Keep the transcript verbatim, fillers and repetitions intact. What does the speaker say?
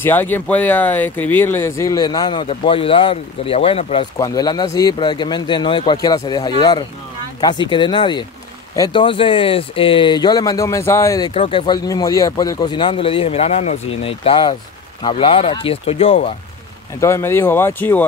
Si alguien puede escribirle, decirle, Nano, te puedo ayudar, sería bueno, pero cuando él anda así, prácticamente no de cualquiera se deja ayudar, casi que de nadie. Entonces, eh, yo le mandé un mensaje, de, creo que fue el mismo día después del cocinando, le dije, mira, Nano, si necesitas hablar, aquí estoy yo, va. Entonces me dijo, va, chivo.